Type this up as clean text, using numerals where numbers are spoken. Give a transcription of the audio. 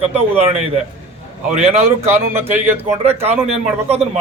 ಉದಾಹರಣೆ ಇದೆ. ಅವ್ರು ಏನಾದರೂ ಕಾನೂನನ್ನ ಕೈಗೆತ್ಕೊಂಡ್ರೆ ಕಾನೂನು ಏನು ಮಾಡಬೇಕು ಅದನ್ನು.